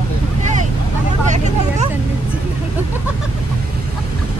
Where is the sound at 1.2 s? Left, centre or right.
Right.